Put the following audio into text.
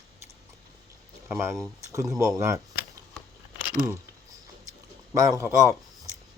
ประมาณครึ่งชั่วโมงได้ แป้งเขาก็